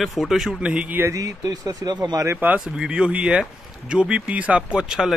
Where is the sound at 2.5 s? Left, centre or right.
Centre.